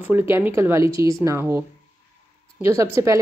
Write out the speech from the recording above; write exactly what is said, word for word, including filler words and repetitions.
Full chemical वाली चीज़ ना हो। जो सबसे पहले।